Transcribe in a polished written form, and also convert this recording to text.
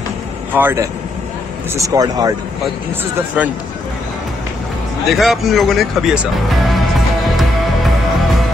Hard है, this is called hard. और this is the front. देखा है आपने लोगों ने कभी ऐसा?